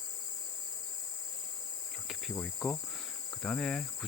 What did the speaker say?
이렇게 피고 있고, 그 다음에.